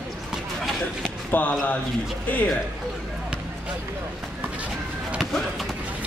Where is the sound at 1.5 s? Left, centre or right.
Centre.